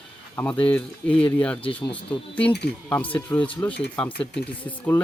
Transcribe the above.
আমাদের এই এরিয়ার যে সমস্ত তিনটি পাম্পসেট রয়েছিল, সেই পাম্পসেট তিনটি সিজ করলেন।